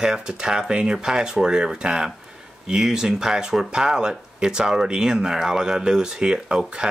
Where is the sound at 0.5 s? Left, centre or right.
Centre.